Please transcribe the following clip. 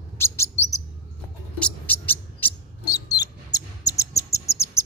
(no speech)